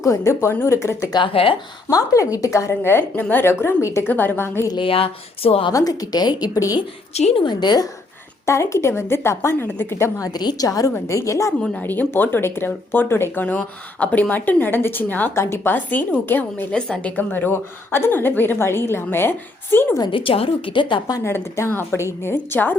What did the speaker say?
வந்து பொண்ணு இருக்கிறதுக்காக மாப்பிள்ளை வீட்டுக்காரங்க நம்ம ரகுராம் வீட்டுக்கு வருவாங்க இல்லையா? ஸோ அவங்க கிட்ட இப்படி சீனு வந்து தனக்கிட்ட வந்து தப்பாக நடந்துக்கிட்ட மாதிரி சாரு வந்து எல்லார் முன்னாடியும் போட்டுடைக்கணும். அப்படி மட்டும் நடந்துச்சுன்னா கண்டிப்பாக சீனுக்கே அவன் மேலே சந்தேகம் வரும். அதனால வேறு வழி இல்லாமல் சீனு வந்து சாரு கிட்ட தப்பாக நடந்துட்டான் அப்படின்னு சாரு.